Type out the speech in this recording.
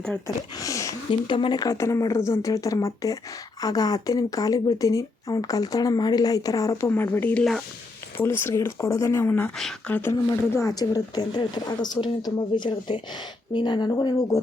ಹೇಳ್ತಾರೆ. ನಿಮ್ಮ ತಮ್ಮನೇ ಕಳ್ಳತನ ಮಾಡಿರೋದು ಅಂತ ಹೇಳ್ತಾರೆ ಮತ್ತೆ. ಆಗ ಅತ್ತೆ ನಿಮ್ಮ ಕಾಲಿಗೆ ಬೀಳ್ತೀನಿ, ಅವ್ನು ಕಳ್ಳತನ ಮಾಡಿಲ್ಲ, ಈ ಥರ ಆರೋಪ ಮಾಡಬೇಡಿ, ಇಲ್ಲ ಪೊಲೀಸ್ರಿಗೆ ಹಿಡಿದು ಕೊಡೋದೇ ಅವನ್ನ, ಕಳ್ಳತನ ಮಾಡಿರೋದು ಆಚೆ ಬರುತ್ತೆ ಅಂತ ಹೇಳ್ತಾರೆ. ಆಗ ಸೂರ್ಯನಿಗೆ ತುಂಬ ಬೇಜಾರಾಗುತ್ತೆ. ಮೀನಾ, ನನಗೂ ನಿನಗೂ.